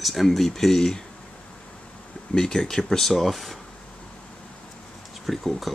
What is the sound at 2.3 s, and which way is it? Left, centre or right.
Speech, centre.